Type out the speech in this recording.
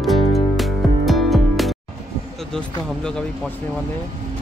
तो दोस्तों हम लोग अभी पहुंचने वाले हैं।